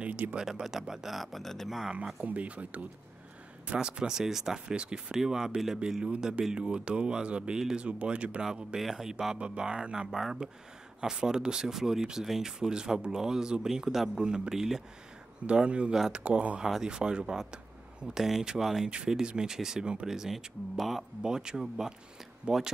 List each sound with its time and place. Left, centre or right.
0.0 s speech: right
0.4 s speech: centre
2.2 s speech: right; by 4.6 s centre
4.6 s speech: centre
7.8 s speech: right
8.7 s speech: centre
9.4 s speech: centre
15.4 s speech: right
16.6 s speech: centre
16.9 s speech: centre
21.2 s speech: centre